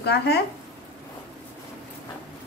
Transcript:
है।